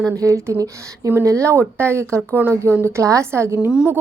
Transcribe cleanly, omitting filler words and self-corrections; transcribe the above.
ನಾನು ಹೇಳ್ತೀನಿ, ನಿಮ್ಮನ್ನೆಲ್ಲ ಒಟ್ಟಾಗಿ ಕರ್ಕೊಂಡೋಗಿ ಒಂದು ಕ್ಲಾಸಾಗಿ ನಿಮಗೂ.